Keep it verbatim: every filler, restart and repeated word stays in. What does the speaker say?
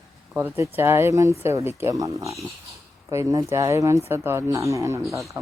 കുറച്ച് ചായ മനസ്സ ഒടിക്കാൻ വന്നതാണ്. അപ്പോൾ ഇന്ന് ചായ മനസ്സ തോരനാണ് ഞാൻ ഉണ്ടാക്കാൻ.